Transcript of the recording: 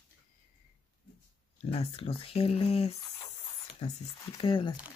Los geles, las stickers, las